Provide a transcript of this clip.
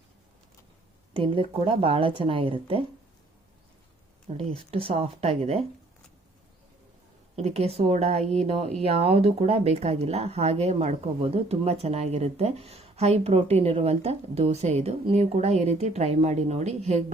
ತಿನ್ಲಿಕ್ಕೆ ಕೂಡ ಭಾಳ ಚೆನ್ನಾಗಿರುತ್ತೆ. ನೋಡಿ, ಎಷ್ಟು ಸಾಫ್ಟಾಗಿದೆ. ಇದಕ್ಕೆ ಸೋಡಾ, ಈನೋ ಯಾವುದು ಕೂಡ ಬೇಕಾಗಿಲ್ಲ, ಹಾಗೆ ಮಾಡ್ಕೋಬೋದು. ತುಂಬ ಚೆನ್ನಾಗಿರುತ್ತೆ. ಹೈ ಪ್ರೋಟೀನ್ ಇರುವಂಥ ದೋಸೆ ಇದು. ನೀವು ಕೂಡ ಈ ರೀತಿ ಟ್ರೈ ಮಾಡಿ ನೋಡಿ ಹೇಗೆ.